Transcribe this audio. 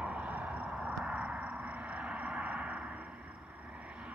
(no speech)